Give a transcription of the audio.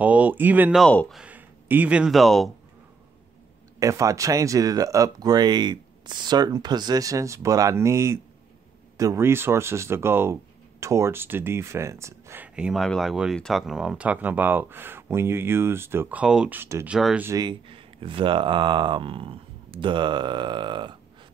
Whole, even though if I change it, it'll upgrade certain positions, but I need the resources to go towards the defense. And you might be like, what are you talking about? I'm talking about when you use the coach, the jersey, the